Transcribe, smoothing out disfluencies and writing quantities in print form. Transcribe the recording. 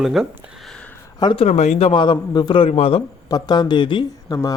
அடுத்து நம்ம இந்த மாதம் பிப்ரவரி மாதம் 10ஆம் தேதி நம்ம